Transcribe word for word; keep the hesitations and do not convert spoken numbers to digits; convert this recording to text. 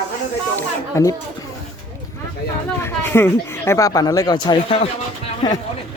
อันนี้ ให้ป้าปั่นเอาเลยก็ใช้แล้ว